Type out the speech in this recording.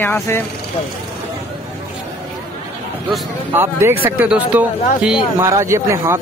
यहाँ से। दोस्त आप देख सकते हो दोस्तों कि महाराज जी अपने हाथ।